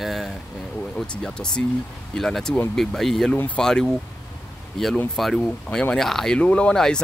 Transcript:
Ó ti yàtọ̀ sí ìlànà tí wọ́n ń gbé gbà yìí. Ìyẹn ló ń fariwo, ìyẹn ló ń fariwo. Àwọn yẹn máa ní àìlówó lọ́wọ́ náà àìsàn.